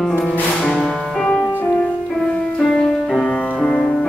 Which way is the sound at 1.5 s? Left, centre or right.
Left.